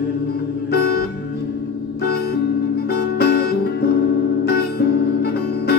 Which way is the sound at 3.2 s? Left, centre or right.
Left.